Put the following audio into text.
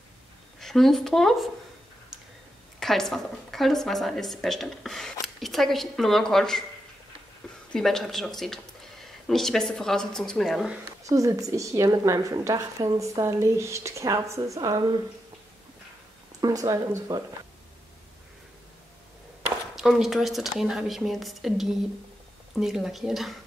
Scheiß drauf. Kaltes Wasser. Kaltes Wasser ist das Beste. Ich zeige euch nochmal kurz, wie mein Schreibtisch aussieht. Nicht die beste Voraussetzung zum Lernen. So sitze ich hier mit meinem schönen Dachfenster, Licht, Kerze ist an und so weiter und so fort. Um nicht durchzudrehen, habe ich mir jetzt die Nägel lackiert.